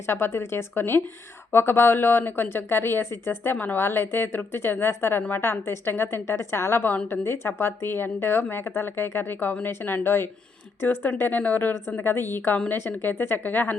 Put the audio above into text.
చపాతీలు చేసుకొని ఒక బౌల్లోని కొంచెం కర్రీ వేసి ఇచ్చేస్తే మన వాళ్ళైతే తృప్తి చెందేస్తారనమాట. అంత ఇష్టంగా తింటారు. చాలా బాగుంటుంది చపాతీ అండ్ మేక తలకాయ కర్రీ కాంబినేషన్ అండోయ్. చూస్తుంటేనే నోరు ఊరుతుంది కదా. ఈ కాంబినేషన్కి అయితే చక్కగా.